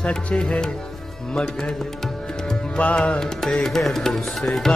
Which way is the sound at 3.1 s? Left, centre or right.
Centre.